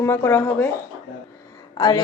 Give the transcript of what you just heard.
করা হবে। আর।